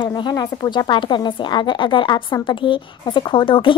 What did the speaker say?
घर में है ना ऐसे पूजा पाठ करने से अगर आप संपत्ति ऐसे खो दोगे।